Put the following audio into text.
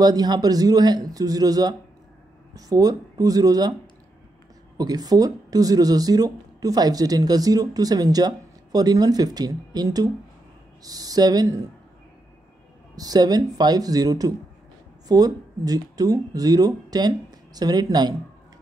बाद यहाँ पर 0 है, 2 0 ज़ा 4, 2 0 ज़ा ओके 4, 2 0 ज़ा 0, 2 5 ज़ा 10 का 0, 2 7 ज़ा 14 1 15 into 7 7 5 0 2 4 2 0 10 7 8 9।